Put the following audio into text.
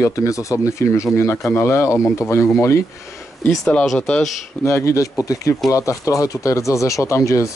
O tym jest osobny film już u mnie na kanale, o montowaniu gumoli. I stelaże też, no jak widać po tych kilku latach trochę tutaj rdza zeszła tam, gdzie jest